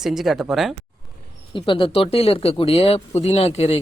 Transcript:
செஞ்சு காட்ட போகிறேன். இப்போ இந்த தொட்டியில் இருக்கக்கூடிய புதினா கீரை.